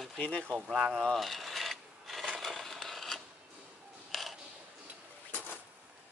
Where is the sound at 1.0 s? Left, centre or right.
Centre.